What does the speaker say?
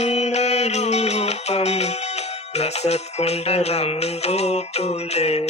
रूपं लसत्कुण्डलं गोकुले।